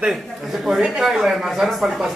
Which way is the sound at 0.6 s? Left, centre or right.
Centre.